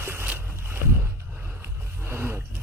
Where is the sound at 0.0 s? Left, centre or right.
Right.